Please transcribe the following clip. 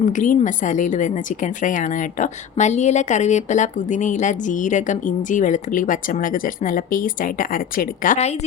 Green മസാലയിൽ വരുന്ന chicken fry ആണ് കേട്ടോ. മല്ലിയില, കറിവേപ്പില, പുതിനയില, ജീരകം, ഇഞ്ചി, വെളുത്തുള്ളി, പച്ചമുളക് ചേർത്ത് നല്ല പേസ്റ്റായിട്ട് അരച്ചെടുക്കുക. ഫ്രൈ.